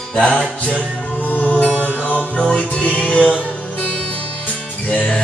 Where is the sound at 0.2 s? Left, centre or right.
Left.